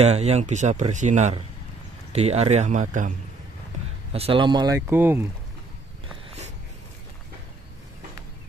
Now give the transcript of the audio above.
Yang bisa bersinar di area makam. Assalamualaikum.